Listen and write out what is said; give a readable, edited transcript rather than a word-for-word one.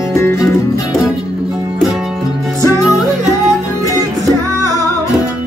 Don't let me down.